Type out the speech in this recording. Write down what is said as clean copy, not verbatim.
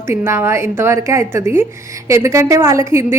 తిన్నావా ఇంతవరకే అవుతుంది. ఎందుకంటే వాళ్ళకి హిందీ.